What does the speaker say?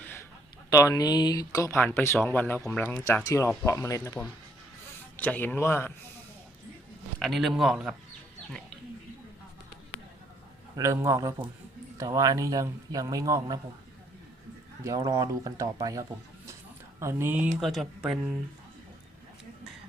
ตอนนี้ก็ผ่านไป 2 วันแล้วผมหลังจากที่เราเพาะเมล็ดนะผม จะเห็นว่า อันนี้เริ่มงอกแล้วครับนี่ เริ่มงอกแล้วผม แต่ว่าอันนี้ยังไม่งอกนะผม เดี๋ยวรอดูกันต่อไปครับผม อันนี้ก็จะเป็น